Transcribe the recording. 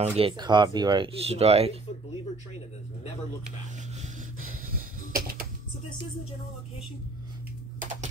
Don't get copyright strike. Bigfoot believer train and has never looked back. So this is the general location.